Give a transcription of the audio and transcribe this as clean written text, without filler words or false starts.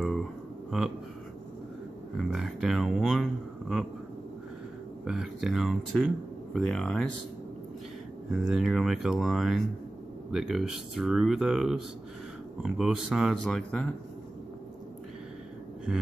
Up and back down one, up, back down two for the eyes. And then you're going to make a line that goes through those on both sides like that.